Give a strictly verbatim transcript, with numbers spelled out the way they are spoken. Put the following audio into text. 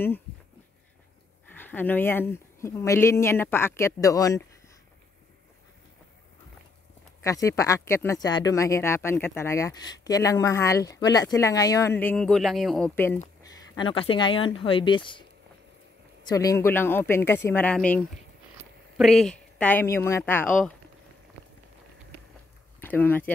Ano yan? Yung may linya na paakyat doon. Kasi paakyat masyado, mahirapan ka talaga. Kaya lang mahal. Wala sila ngayon. Linggo lang yung open. Ano kasi ngayon? Huwebes. So linggo lang open kasi maraming free time yung mga tao. So mamasyal.